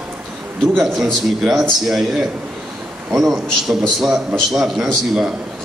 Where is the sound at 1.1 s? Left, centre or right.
Centre.